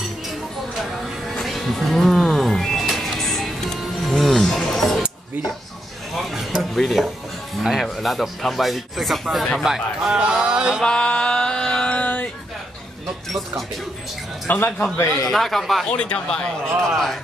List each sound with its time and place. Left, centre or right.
1.4 s music: centre
6.1 s speech: centre
9.7 s a sound: centre
10.8 s music: centre
11.9 s a sound: left
14.5 s a man's voice: left
15.3 s speech: centre
15.9 s speech: left
16.9 s speech: centre